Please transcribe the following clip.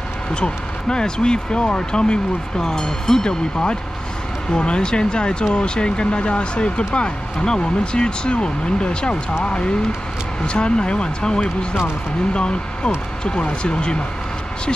不错。那 as we fill our tummy with the food that we bought，我们现在就先跟大家 say goodbye。那我们继续吃我们的下午茶，还午餐还有晚餐，我也不知道了，反正当哦就过来吃东西嘛。谢谢。